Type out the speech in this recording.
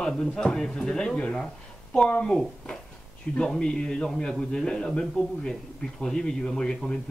La bonne femme, elle faisait la gueule, hein. Pas un mot. Je suis dormi à côté d'elle, elle n'a même pas bougé. Puis le troisième, il dit, bah, moi j'ai quand même